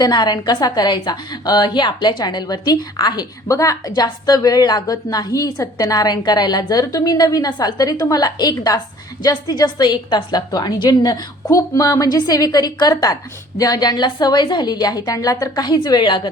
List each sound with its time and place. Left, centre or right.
0.0 s a woman's voice: left
3.5 s a woman's voice: left
3.9 s a woman's voice: left